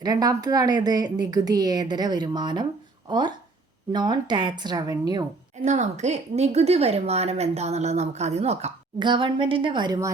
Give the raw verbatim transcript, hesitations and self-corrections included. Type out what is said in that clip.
രണ്ടാമത്തേതാണ് ഏത്? നികുതിയേതര വരുമാനം or non tax revenue. എന്നാൽ നമുക്ക് നികുതി വരുമാനം എന്താണെന്നുള്ളത് നമുക്ക് ആദ്യം നോക്കാം. ഗവൺമെന്റിന്റെ വരുമാനം.